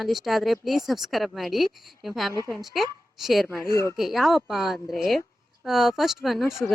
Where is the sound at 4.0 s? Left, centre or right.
Centre.